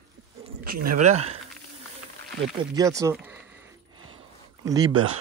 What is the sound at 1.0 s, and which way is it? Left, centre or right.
Speech, centre.